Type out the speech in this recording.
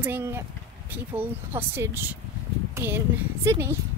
Holding people hostage in Sydney.